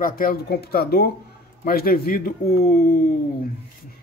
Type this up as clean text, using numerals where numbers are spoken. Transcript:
A tela do computador, mas devido o